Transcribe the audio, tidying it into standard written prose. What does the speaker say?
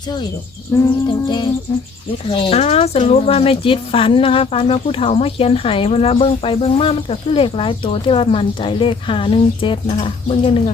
เชยดอกมีตั้งแต่หยุดให้ อ้าวสรุปว่าแม่จิตฝันนะคะฝันว่าผู้เฒ่ามาเขียนให้เพิ่นว่าเบิ่งไปเบิ่งมามันก็คือเลขหลายตัวแต่ว่ามั่นใจเลข517นะคะ เบิ่งอย่างหนึงก็